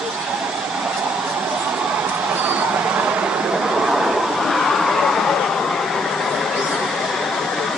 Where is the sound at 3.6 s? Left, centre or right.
Centre.